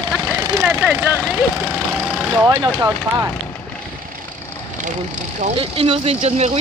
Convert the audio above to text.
I n'intindiot rén. Non, i n'intind pas. Avou l' boucan. I nos-a dèdjà d'mèrou.